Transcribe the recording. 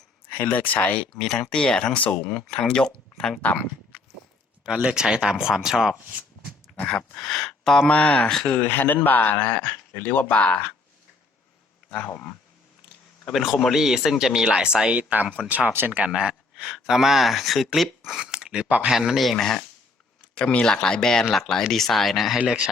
ให้เลือกใช้มีทั้งเตี้ยทั้งสูง ทั้งยกทั้งต่ำก็เลือกใช้ตามความชอบนะครับ ต่อมาคือ handle bar นะฮะหรือเรียกว่า bar นะครับผม ก็เป็น chromoly ซึ่งจะมีหลายไซส์ตามคนชอบเช่นกันนะฮะ ต่อมาคือ grip หรือปลอกแฮนด์นั่นเองนะฮะ ก็มีหลากหลายแบรนด์หลากหลายดีไซน์นะให้เลือกใช้